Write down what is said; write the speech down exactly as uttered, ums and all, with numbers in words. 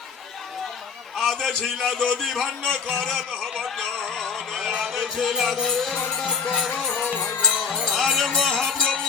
আদেশিলা দধি ভাণ্ড করন ভঞ্জন, আদেশিলা আরে মহাপ্রভু।